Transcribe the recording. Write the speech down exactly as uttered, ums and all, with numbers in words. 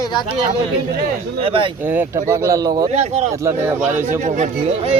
এই একটা পাগলার লগত এতলা টাকা বাইরে হয়েছে পকেট থেকে।